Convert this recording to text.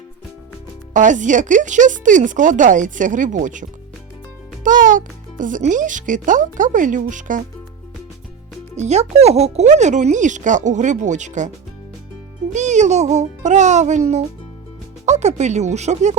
А з яких частин складається грибочок? Так, з ніжки та капелюшка. Якого кольору ніжка у грибочка? Білого, правильно. А капелюшок якого?